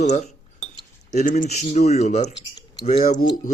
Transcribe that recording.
Elimin içinde uyuyorlar. Veya bu.